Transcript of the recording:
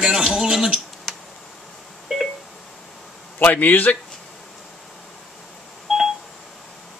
Got a hole in my Play music.